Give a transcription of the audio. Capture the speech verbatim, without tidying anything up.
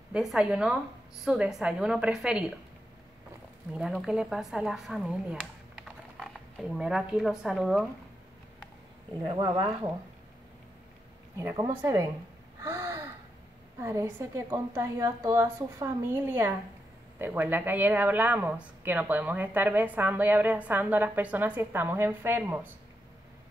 Desayunó su desayuno preferido. Mira lo que le pasa a la familia. Primero aquí lo saludó y luego abajo. Mira cómo se ven. ¡Ah! Parece que contagió a toda su familia. Recuerda que ayer hablamos que no podemos estar besando y abrazando a las personas si estamos enfermos.